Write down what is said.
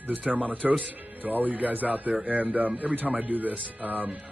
This Teremana toast to all of you guys out there. And every time I do this,